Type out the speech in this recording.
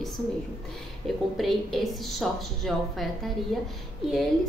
Isso mesmo. Eu comprei esse short de alfaiataria e ele